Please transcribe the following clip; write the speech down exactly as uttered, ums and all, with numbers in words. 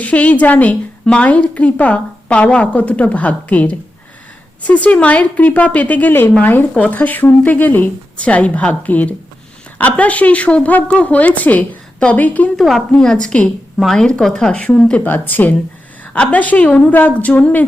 সেই জানে মায়ের কৃপা পাওয়া কতটা ভাগ্যের। শ্রী শ্রী মায়ের কৃপা পেতে গেলে, মায়ের কথা শুনতে গেলে চাই ভাগ্যের। আপনার সেই সৌভাগ্য হয়েছে, তবেই কিন্তু আপনি আজকে মায়ের কথা শুনতে পাচ্ছেন। আপনার সেই অনুরাগ জন্মে।